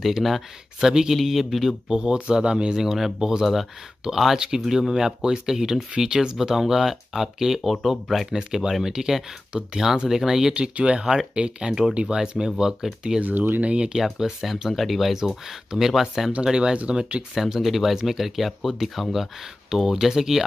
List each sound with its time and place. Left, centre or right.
0.0 s speech: centre
0.7 s speech: centre
1.1 s speech: centre
1.9 s speech: centre
8.3 s speech: centre
9.5 s speech: right
10.0 s speech: centre
10.8 s speech: right
13.2 s speech: right
13.6 s speech: right
14.4 s speech: centre
15.1 s speech: centre
16.4 s speech: centre
17.3 s speech: centre